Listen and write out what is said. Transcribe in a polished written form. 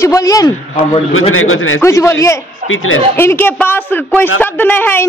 बोलिए। कुछ नहीं, कुछ नहीं, कुछ बोलिए। स्पीचलेस। इनके पास कोई शब्द नहीं है।